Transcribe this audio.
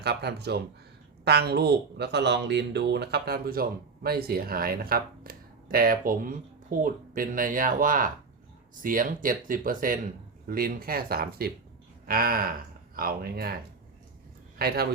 ครับท่านผู้ชม ตั้งลูกแล้วก็ลองรินดูนะครับท่านผู้ชมไม่เสียหายนะครับ แต่ผมพูดเป็นนัยยะว่าเสียง 70%รินแค่ 30 เอาง่ายๆ ให้ท่านผู้